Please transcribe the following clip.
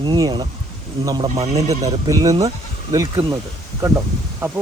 ഭംഗിയാണ് നമ്മുടെ മണ്ണിന്റെ നിരപ്പിൽ നിന്ന് നിൽക്കുന്നത് കണ്ടോ. അപ്പോൾ.